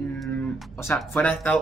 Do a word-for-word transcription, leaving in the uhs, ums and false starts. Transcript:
O sea, fuera de estado.